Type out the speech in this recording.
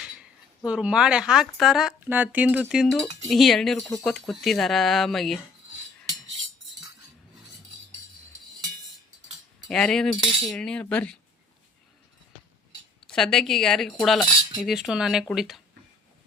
ಅವ್ರು ಮಾಡಿ ಹಾಕ್ತಾರ, ನಾ ತಿಂದು ತಿಂದು ಈ ಎಳ್ನೀರು ಕುಡ್ಕೋತ ಕೂತಿದಾರ ಆರಾಮಾಗಿ. ಯಾರ್ಯಾರು ಬೇಕು ಎಳ್ನೀರು ಬರ್ರಿ. ಸದ್ಯಕ್ಕೆ ಈಗ ಯಾರಿಗೆ ಕೊಡಲ್ಲ, ಇದಿಷ್ಟು ನಾನೇ ಕುಡಿತ.